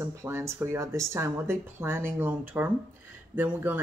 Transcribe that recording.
And plans for you at this time. What are they planning long term? Then we're going to